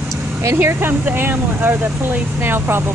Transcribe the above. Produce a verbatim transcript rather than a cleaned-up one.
And here comes the ambulance or the police now, probably.